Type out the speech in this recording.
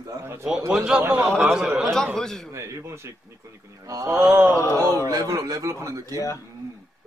원조 한 번만 보여주세요. 원조 한번 보여주시고. 네, 일본식 니코니코니 하겠습니다. Level up 하는 느낌?